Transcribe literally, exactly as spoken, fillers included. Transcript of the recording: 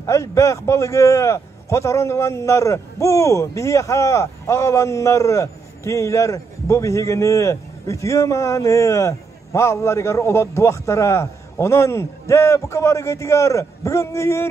Элбэх балыгы хоторон ыланнар, бу биһиэхэ аҕаланнар, кинилэр бу биһигини үтүө мааны маалларыгар олордуохтара. Онон дьэ бука барыгытыгар бүгүҥҥү.